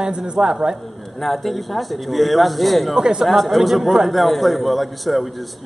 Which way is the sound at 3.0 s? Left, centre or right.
Right.